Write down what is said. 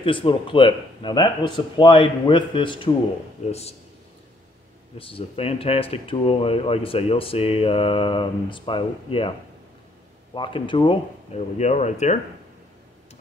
This little clip. Now that was supplied with this tool. This is a fantastic tool. Like I say, you'll see, it's by, yeah, LocknTool. There we go, right there.